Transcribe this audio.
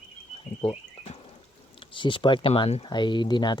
Ayan po. Si Spark naman ay di natin.